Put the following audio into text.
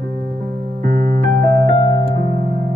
(no speech)